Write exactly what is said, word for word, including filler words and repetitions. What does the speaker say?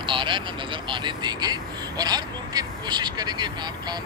आ रहा है, ना नजर आने देंगे और हर मुमकिन कोशिश करेंगे इमरान खान।